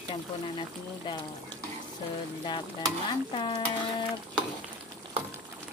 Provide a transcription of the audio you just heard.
Campur nanas muda. Sedap dan mantap.